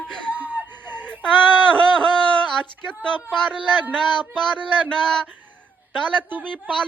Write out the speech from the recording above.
আহো, আজকে তো পারলে না, পারলে না, তাহলে তুমি পারলে।